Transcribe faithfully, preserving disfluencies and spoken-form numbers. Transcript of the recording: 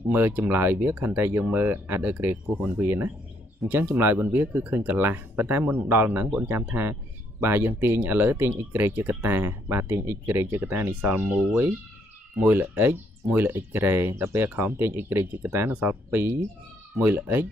មើលចម្លើយវាខន្តែយើងមើលអាដឺក្រេគោះបន្វាណាអញ្ចឹងចម្លើយបន្វាគឺឃើញកន្លះប៉ុន្តែមុនដល់ហ្នឹងបងចាំថាបាទយើងទាញឥឡូវទាញ x ការ៉េជាកតាបាទទាញ x ការ៉េជាកតានេះសល់មួយ មួយលើ x មួយលើ x ការ៉េដល់ពេលក្រោមទាញ x ការ៉េជាកតានៅសល់ពីរ មួយលើ x។